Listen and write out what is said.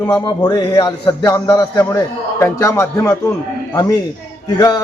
मामा भोळे हे आज सध्या आमदार असल्यामुळे त्यांच्या माध्यमातून आम्ही तिघा.